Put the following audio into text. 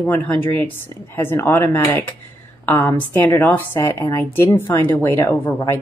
100 has an automatic standard offset, and I didn't find a way to override.